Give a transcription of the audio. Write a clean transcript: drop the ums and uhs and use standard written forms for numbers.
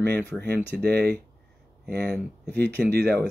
Man for him today. And if he can do that with